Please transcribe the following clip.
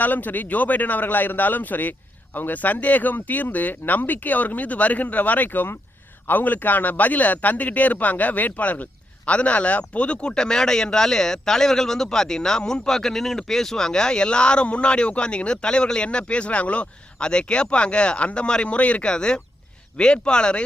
இருந்தாலும் சரி, Joe Biden அவர்களாக இருந்தாலும் சரி, அவங்க சந்தேகம் தீர்ந்து நம்பிக்கை அவர்கள் மீது வருகின்ற வரைக்கும் அவங்களுக்கான பதிலை தந்துக்கிட்டே இருப்பாங்க வேட்பாளர்கள். அதனால பொதுக்கூட்ட மேடை என்றாலே தலைவர்கள் வந்து பார்த்தீங்கன்னா முன்பக்கம் நின்றுக்கிட்டு பேசுவாங்க. எல்லாரும் முன்னாடி உட்காந்திங்கன்னு தலைவர்கள் என்ன பேசுகிறாங்களோ அதை கேட்பாங்க. அந்த மாதிரி முறை இருக்காது. வேட்பாளரை